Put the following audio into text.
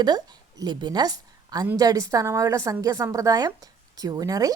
ലിബിനസ്. 5 അടിസ്ഥാനമായുള്ള സംഖ്യാ സമ്പ്രദായം ക്യൂനറി.